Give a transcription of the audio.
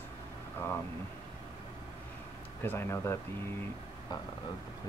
Because I know that the